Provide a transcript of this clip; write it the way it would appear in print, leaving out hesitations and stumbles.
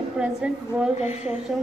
Present world of social.